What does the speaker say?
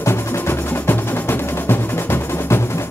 (no speech)